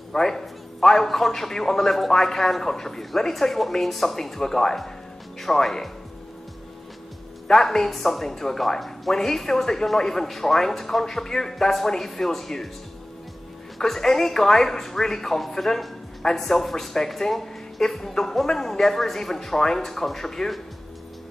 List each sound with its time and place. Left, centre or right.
0.1 s a man's voice: centre
7.6 s a man's voice: centre
13.7 s a man's voice: centre